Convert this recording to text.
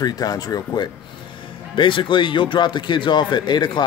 Times real quick. Basically, you'll drop the kids off at 8 o'clock.